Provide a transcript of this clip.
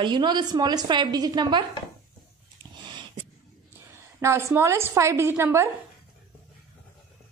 You know the smallest 5-digit number? Now smallest 5-digit number.